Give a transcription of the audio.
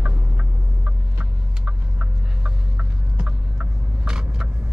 (no speech)